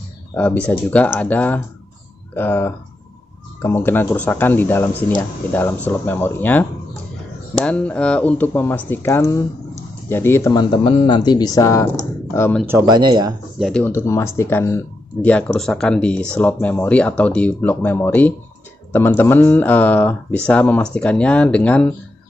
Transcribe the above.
Bisa juga ada kemungkinan kerusakan di dalam sini ya, di dalam slot memorinya. Dan untuk memastikan, jadi teman-teman nanti bisa mencobanya ya. Jadi untuk memastikan dia kerusakan di slot memori atau di blok memori, teman-teman bisa memastikannya dengan